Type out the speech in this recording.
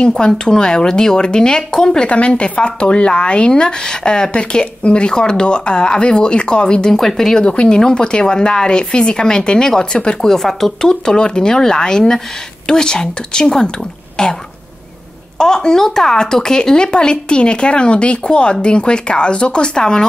51 euro di ordine completamente fatto online, perché mi ricordo avevo il Covid in quel periodo, quindi non potevo andare fisicamente in negozio, per cui ho fatto tutto l'ordine online, 251 euro. Ho notato che le palettine, che erano dei quad in quel caso, costavano